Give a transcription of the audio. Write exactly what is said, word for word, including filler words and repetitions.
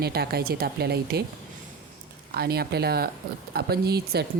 टाकायचे आहेत आपल्याला इथे. आणि आपल्याला आपण जी चटणी.